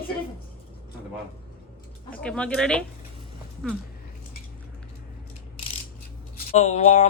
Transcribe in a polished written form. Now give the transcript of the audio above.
At the bottom. Okay, Moggy, ready?